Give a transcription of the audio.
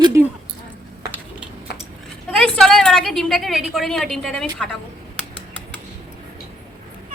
ডিম। তো গাইস চলো এবার আগে ডিমটাকে রেডি করে নিই, আর ডিমটাকে আমি ফাটাবো।